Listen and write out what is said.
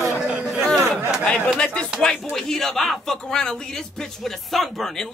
Hey, but let this white boy heat up. I'll fuck around and leave this bitch with a sunburn and